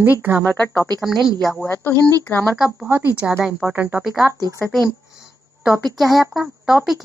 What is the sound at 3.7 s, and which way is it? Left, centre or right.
Speech, right.